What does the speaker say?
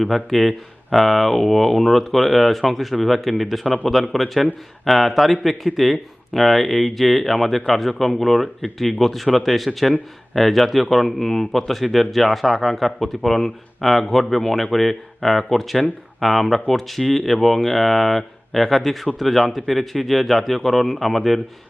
বিভাগকে অনুরোধ করে সংশ্লিষ্ট বিভাগকে নির্দেশনা প্রদান করেছেন। তারই প্রেক্ষিতে এই যে আমাদের কার্যক্রমগুলোর একটি গতিশীলতা এসেছেন, জাতীয়করণ প্রত্যাশীদের যে আশা আকাঙ্ক্ষার প্রতিফলন ঘটবে মনে করে করছেন, আমরা করছি এবং একাধিক সূত্রে জানতে পেরেছি যে জাতীয়করণ আমাদের।